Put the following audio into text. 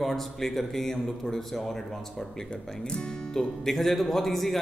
Chords play करके ही हम लोग थोड़े से और advance chord play कर पाएंगे। तो देखा जाए तो बहुत ईजी।